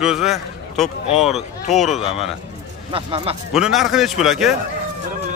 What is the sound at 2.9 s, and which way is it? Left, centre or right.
Speech, centre.